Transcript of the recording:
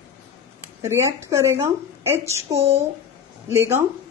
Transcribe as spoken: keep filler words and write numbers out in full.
React करेगा, H को लेगा।